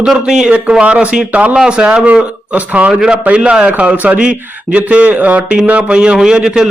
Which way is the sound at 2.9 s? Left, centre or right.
Centre.